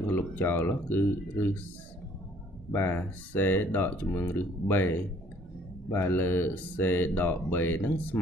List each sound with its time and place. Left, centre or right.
0.4 s speech: left
2.7 s speech: left